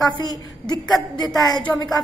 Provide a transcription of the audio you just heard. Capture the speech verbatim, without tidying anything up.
काफ़ी दिक्कत देता है, जो हमें काफ़ी।